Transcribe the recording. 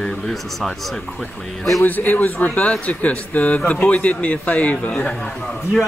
Loser side so quickly. It was Roberticus. The boy did me a favour. Yeah.